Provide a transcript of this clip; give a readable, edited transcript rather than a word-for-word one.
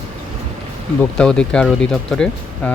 ভোক্তা অধিকার অধিদপ্তরের।